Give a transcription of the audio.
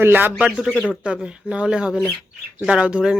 লাভবার দুটোকে ধরতে হবে, না হলে হবে না। দাঁড়াও ধরে।